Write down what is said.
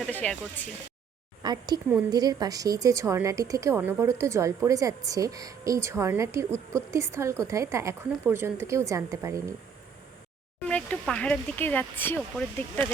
সাথে শেয়ার করছি। আর ঠিক মন্দিরের পাশেই যে ঝর্ণাটি থেকে অনবরত জল পড়ে যাচ্ছে, এই ঝর্ণাটির উৎপত্তিস্থল কোথায় তা এখনও পর্যন্ত কেউ জানতে পারেনি। আমরা একটু পাহাড়ের দিকে যাচ্ছি, ওপরের দিকটা।